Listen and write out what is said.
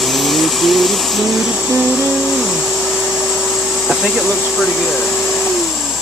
I think it looks pretty good.